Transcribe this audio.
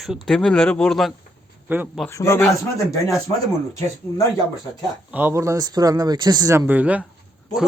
Şu demirleri buradan benim bak şuna Ben asmadım, ben asmadım onu. Kes, bunlar yapmışlar. Te. Aa, buradan ispiraline böyle keseceğim böyle.